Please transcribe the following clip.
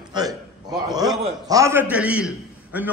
اي هذا الدليل انه.